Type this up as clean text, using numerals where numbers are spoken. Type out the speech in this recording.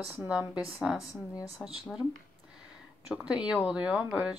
Arasından beslensin diye saçlarım. Çok da iyi oluyor. Böyle.